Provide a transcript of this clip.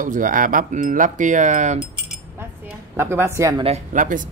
Chậu rửa lắp cái bát sen vào đây, lắp cái.